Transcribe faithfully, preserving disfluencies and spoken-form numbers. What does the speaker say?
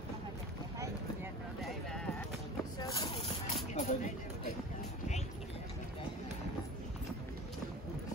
はい、ありがとうございます。